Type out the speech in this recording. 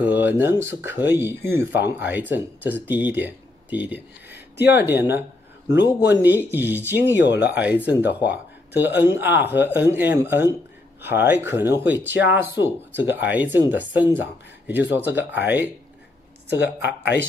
可能是可以预防癌症，这是第一点。第一点。第二点呢，如果你已经有了癌症的话，这个 NR 和 NMN 还可能会加速这个癌症的生长，也就是说，这个癌。